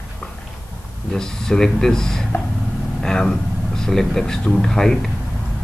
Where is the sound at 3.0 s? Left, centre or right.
Centre.